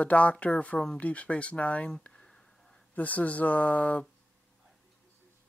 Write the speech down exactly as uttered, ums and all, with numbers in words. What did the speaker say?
The Doctor from Deep Space Nine. This is a